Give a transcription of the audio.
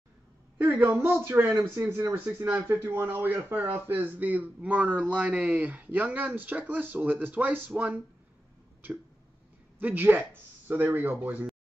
Here we go, multi-random CNC number 6951. All we got to fire off is the Marner Laine Young Guns checklist. So we'll hit this twice. 1, 2. The Jets. So there we go, boys and